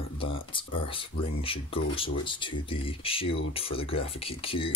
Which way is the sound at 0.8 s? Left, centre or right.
Centre.